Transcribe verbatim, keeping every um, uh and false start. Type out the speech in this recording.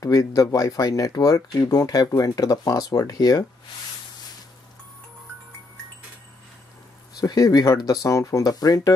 With the Wi-Fi network. You don't have to enter the password here. So here we heard the sound from the printer.